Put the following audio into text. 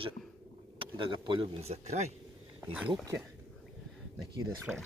Da ga poljubim za kraj, iz ruke. Nek ide svom.